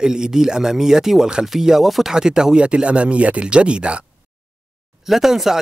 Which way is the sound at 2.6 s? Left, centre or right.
Right.